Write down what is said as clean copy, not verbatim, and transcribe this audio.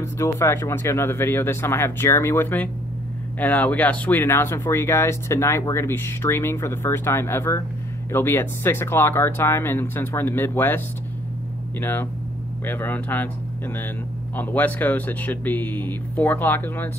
It's Dual Factor once again, another video. This time I have Jeremy with me, and we got a sweet announcement for you guys. Tonight we're going to be streaming for the first time ever. It'll be at 6 o'clock our time, and since we're in the Midwest, you know, we have our own times. And then on the West Coast, it should be 4 o'clock is when it